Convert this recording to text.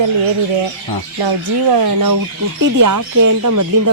ಏನಿದೆ, ನಾವು ಹುಟ್ಟಿದ್ ಯಾಕೆ ಅಂತ ಮೊದಲಿಂದ.